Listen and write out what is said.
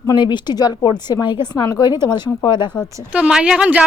মানে বৃষ্টির জল পড়ছে। মাহিকে স্নান করিনি, তোমাদের সঙ্গে পরে দেখা হচ্ছে। তো মাহি এখন।